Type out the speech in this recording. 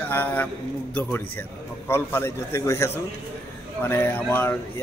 মুগ্ধ কৰিছে আৰু সকলো ফালে য'তে গৈ আছোঁ, মানে আমাৰ।